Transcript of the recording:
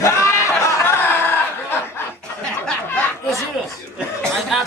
You're serious? I